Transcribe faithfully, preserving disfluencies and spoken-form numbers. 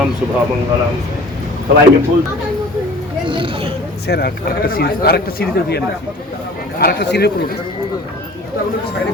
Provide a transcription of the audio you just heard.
শুভ মঙ্গলম। সবাইকে ফুল। স্যার, আর আরেকটা সিরিজ, আরেকটা সিরিজে দিয়ে না, আরেকটা সিরিজ করুন।